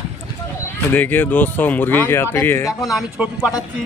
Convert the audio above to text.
देखिए दोस्तों, मुर्गी की आतड़ी है।